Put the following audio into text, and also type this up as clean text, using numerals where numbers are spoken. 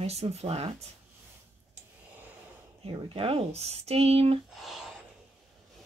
Nice and flat. Here we go, a little steam.